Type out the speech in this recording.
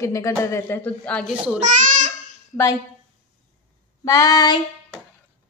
गिरने का डर रहता है, तो आगे सो रही थी। Bye bye.